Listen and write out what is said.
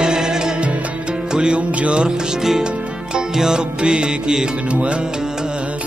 كل يوم جرح جديد يا ربي كيف نواسي.